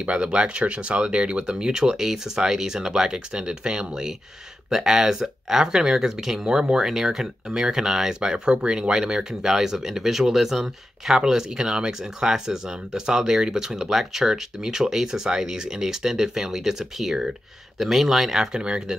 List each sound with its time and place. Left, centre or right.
0.0 s speech: right; by 18.5 s centre
18.5 s speech: centre